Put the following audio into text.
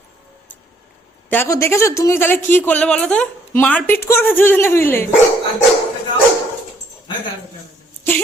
দেখো, দেখেছো তুমি তাহলে কি করলে বলো তো? মারপিট করবে দুজনে মিলে।